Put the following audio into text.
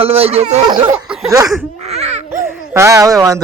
હલવાઈ ગયો તો જો, જો. હા, હવે વાંધો.